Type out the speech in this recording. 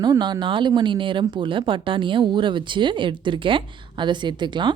நான் 4 மணி நேரம் போல் பட்டாணியை ஊற வச்சு எடுத்திருக்கேன், அதை சேர்த்துக்கலாம்.